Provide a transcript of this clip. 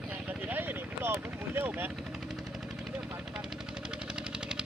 แข่งกันที่ได้นี่มันรอมันหมุนเร็วไหม หมุนเร็วปันปัน